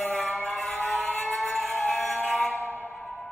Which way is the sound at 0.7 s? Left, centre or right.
Left.